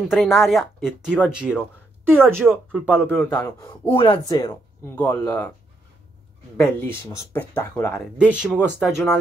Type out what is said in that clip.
Entra in aria e tiro a giro. Tiro a giro sul palo più lontano. 1-0. Un gol bellissimo, spettacolare. Decimo gol stagionale.